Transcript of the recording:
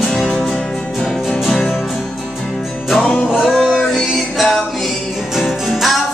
Don't worry about me. I'll